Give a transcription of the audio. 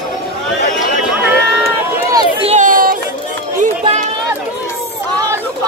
Kábíyèsí o, ìgbà ọdún.